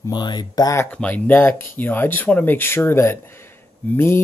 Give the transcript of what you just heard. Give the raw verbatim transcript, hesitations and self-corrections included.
my back, my neck. You know, I just wanna make sure that me